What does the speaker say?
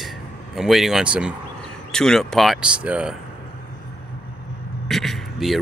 I'm waiting on some tune-up parts. The